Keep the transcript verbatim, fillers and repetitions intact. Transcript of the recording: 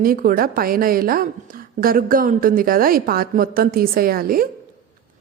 కూడా పైన ఇలా గరుగ్గా ఉంటుంది కదా, ఈ పార్ట్ మొత్తం తీసేయాలి.